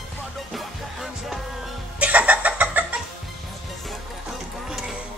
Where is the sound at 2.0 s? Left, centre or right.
Right.